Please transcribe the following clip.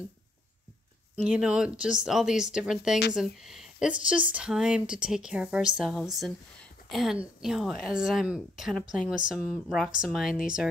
You know, just all these different things. And it's just time to take care of ourselves. And you know, as I'm kind of playing with some rocks of mine, these are